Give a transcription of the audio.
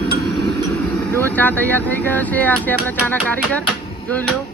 જો, ચા તૈયાર થઈ ગયો છે. આ છે આપણા ચાના કારીગર, જોઈ લો.